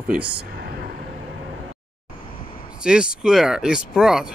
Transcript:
Office. This square is brought.